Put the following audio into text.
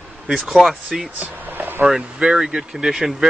These cloth seats are in very good condition.